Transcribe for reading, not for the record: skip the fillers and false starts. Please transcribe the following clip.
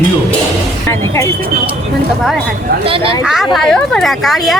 મને તો ભાવે. આ ભાવે હો, પણ આ કાળી.